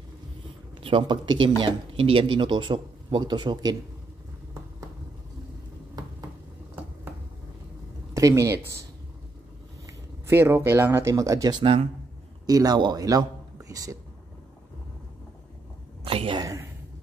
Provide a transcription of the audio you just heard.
So, ang pagtikim niyan, hindi yan tinutusok. Huwag tusukin. 3 minutes. Pero, kailangan natin mag-adjust ng ilaw. O, ilaw. Visit. Ayan.